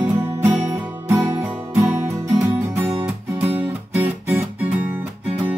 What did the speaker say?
(no speech)